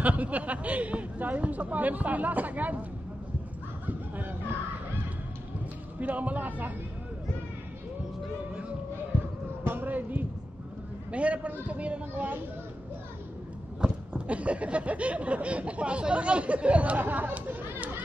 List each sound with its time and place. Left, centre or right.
0.0 s speech: right
3.8 s a sound: right
5.9 s speech: right
9.7 s speech: right
11.1 s speech: right
13.7 s speech: right